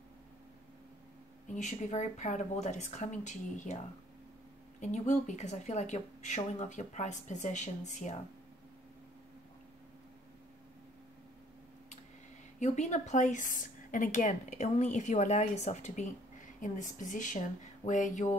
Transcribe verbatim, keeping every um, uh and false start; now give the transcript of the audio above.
And you should be very proud of all that is coming to you here. And you will be, because I feel like you're showing off your prized possessions here. You'll be in a place, and again, only if you allow yourself to be in this position, where you're